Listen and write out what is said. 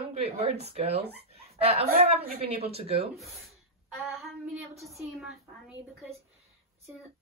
Great words, girls. And where haven't you been able to go? I haven't been able to see my family because since